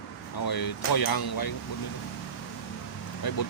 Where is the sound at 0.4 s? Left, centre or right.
Left.